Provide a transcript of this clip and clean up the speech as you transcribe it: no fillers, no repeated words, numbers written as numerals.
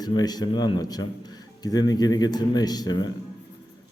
Getirme işlemini anlatacağım. Gideni geri getirme işlemi.